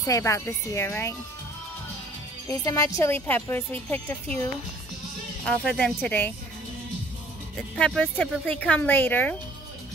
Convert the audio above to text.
Say about this year, right? These are my chili peppers. We picked a few off of them today. The peppers typically come later.